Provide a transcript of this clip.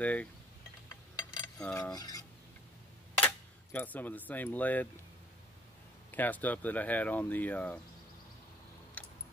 Got some of the same lead cast up that I had on the